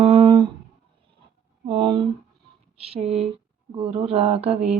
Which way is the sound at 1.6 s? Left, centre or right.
Centre.